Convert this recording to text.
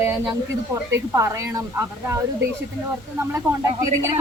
ഞങ്ങൾക്ക് ഇത് പുറത്തേക്ക് പറയണം, അവരുടെ ആ ഒരു ദേഷ്യത്തിന്റെ പുറത്ത് നമ്മളെ കോണ്ടാക്ട് ചെയ്ത് ഇങ്ങനെ.